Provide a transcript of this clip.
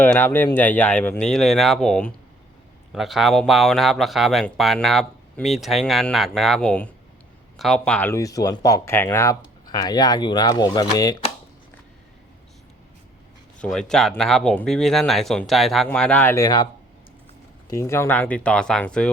นะครับเล่มใหญ่ ๆ แบบนี้เลยนะครับผม ราคาเบาๆนะครับ ราคาแบ่งปันนะครับ มีดใช้งานหนักนะครับผม เข้าป่าลุยสวนปอกแข็งนะครับ หายากอยู่นะครับผมแบบนี้ สวยจัดนะครับผมพี่ๆท่านไหนสนใจทักมาได้เลยครับ ทิ้งช่องทางติดต่อสั่งซื้อ